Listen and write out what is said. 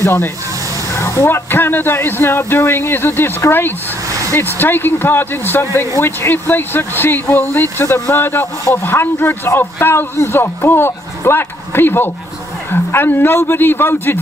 On it. What Canada is now doing is a disgrace. It's taking part in something which, if they succeed, will lead to the murder of hundreds of thousands of poor black people. And nobody voted.